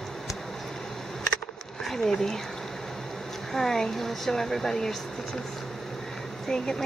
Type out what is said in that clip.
Hi, baby. Hi, you want to show everybody your stitches? So you get my